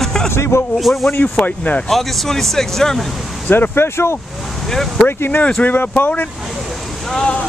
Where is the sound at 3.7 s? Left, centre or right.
Left.